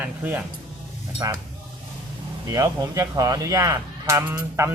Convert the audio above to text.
เครื่อง นะครับ เดี๋ยวผมจะขออนุญาตทำตำ